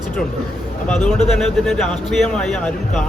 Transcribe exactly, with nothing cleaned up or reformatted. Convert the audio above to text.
വെച്ചിട്ടുണ്ട്. അപ്പോൾ അതുകൊണ്ട് തന്നെ ഇതിനെ രാഷ്ട്രീയമായി ആരും.